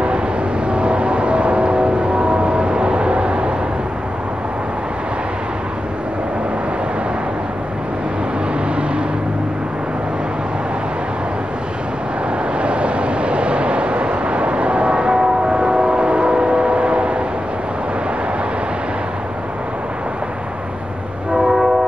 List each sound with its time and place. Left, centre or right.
0.7 s vehicle: right
12.5 s vehicle: right
15.1 s train: right
21.3 s train horn: centre